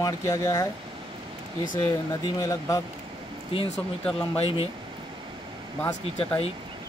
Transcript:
निर्माण किया गया है। इस नदी में लगभग 300 मीटर लंबाई में बांस की चटाई।